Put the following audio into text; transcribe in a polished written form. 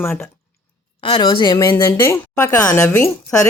మాట. ఆ రోజు ఏమైందంటే పకా నవ్వి సరే.